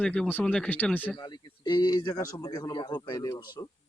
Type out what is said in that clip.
মুসলমানদের খ্রিস্টান হয়েছে। এই জায়গার সম্পর্কে এখন আমরা খবর পাইনি অবশ্য।